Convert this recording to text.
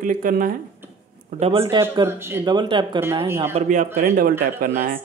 Click करना है, double tap करना है, जहाँ पर भी आप करें डबल टैप करना है।